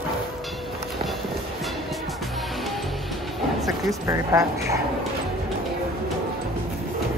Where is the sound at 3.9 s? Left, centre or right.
Centre.